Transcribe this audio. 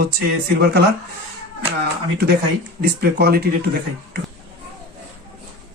হচ্ছে silver colour. আমি একটু দেখাই, ডিসপ্লে কোয়ালিটির একটু দেখাই।